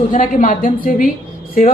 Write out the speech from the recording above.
योजना के माध्यम से भी सेवा।